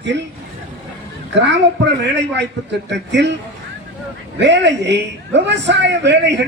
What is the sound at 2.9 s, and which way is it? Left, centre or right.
Speech, right.